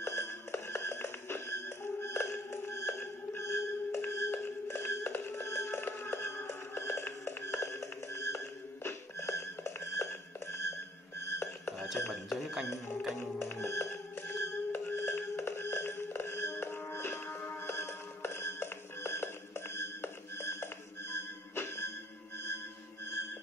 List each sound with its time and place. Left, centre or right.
0.0 s music: left
12.1 s a sound: centre
13.2 s music: left